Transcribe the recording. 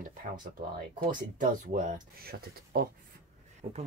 The power supply. Of course it does work. Shut it off. We'll probably